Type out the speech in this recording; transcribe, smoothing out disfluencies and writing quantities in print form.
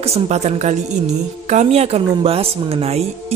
Kesempatan kali ini, kami akan membahas mengenai